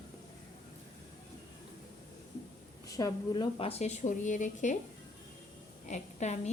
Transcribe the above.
সবগুলো পাশে সরিয়ে রেখে একটা আমি।